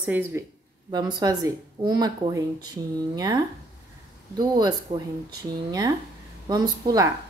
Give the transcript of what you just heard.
Vocês verem. Vamos fazer uma correntinha, duas correntinhas, vamos pular.